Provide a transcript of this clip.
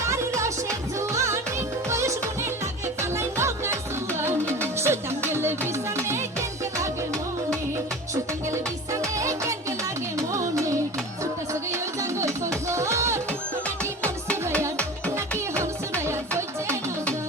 আর রসের জুয়ানি, বয়স গুণে লাগে পালাই নৌকার জুয়ানি। সুতাম গেলে বিছানে কেনকে লাগে মনে, সুতাম গেলে বিছানে কেনকে লাগে মনে। ফুটা সগে ওই জাগই ফজর, নাকি মন সুরায়ার, নাকি হন সুরায়ার ফইজে নজর।